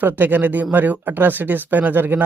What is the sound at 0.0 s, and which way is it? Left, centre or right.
Speech, right.